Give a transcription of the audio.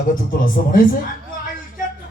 अगं तुला असं म्हणायचंय? आणि तू आयुष्यात.